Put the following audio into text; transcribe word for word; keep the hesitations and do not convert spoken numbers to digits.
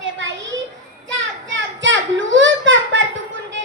बाई, जाग जाग जागलू, कंबर दुखून गेली.